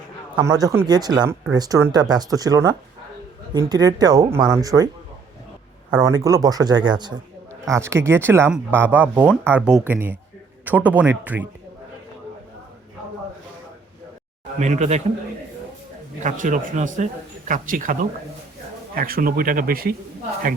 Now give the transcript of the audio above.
আমরা যখন গিয়েছিলাম রেস্টুরেন্টটা ব্যস্ত ছিল না, ইন্টেরিয়রটাও মানানসই, আর অনেকগুলো বসার জায়গা আছে। আজকে গিয়েছিলাম বাবা, বোন আর বউকে নিয়ে, ছোট বোনের ট্রিট। মেনুটা দেখেন, কাচ্চির অপশন আছে, কাচ্চি খাদক 190 টাকা বেশি। এক।